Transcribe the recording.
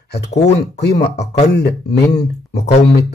هتكون قيمة أقل من مقاومة.